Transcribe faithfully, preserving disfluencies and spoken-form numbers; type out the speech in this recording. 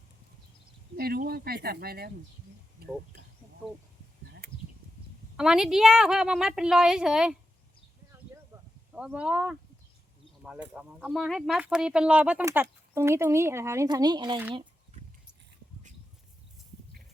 ไม่รู้ว่าใครตัดไว้แล้ว เอามานิดเดียวค่อยเอามามัดเป็นรอยเฉยๆโอ้ยบอ เอามาเลยเอามา เอามาให้มัดพอดีเป็นรอยว่าต้องตัดตรงนี้ตรงนี้อะไรแถวนี้แถวนี้อะไรอย่างเงี้ย